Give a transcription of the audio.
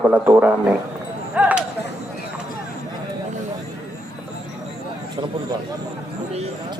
దూరాన్ని.